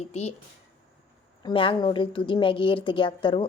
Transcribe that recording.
ಐತಿ. ಮ್ಯಾಗ ನೋಡ್ರಿ, ತುದಿ ಮ್ಯಾಗ ಏರ್ ತೆಗಿಯಾಕ್ತಾರು.